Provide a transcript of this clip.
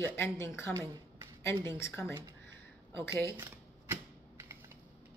An ending coming. Endings coming. Okay?